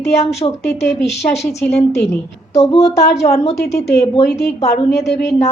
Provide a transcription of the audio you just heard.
তৃতীয়াং শক্তিতে বিশ্বাসী ছিলেন তিনি। তবুও তার জন্মতিথিতে বৈদিক বারুণী দেবীর নাম।